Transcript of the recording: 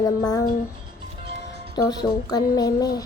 Namang. Tosungkan meme.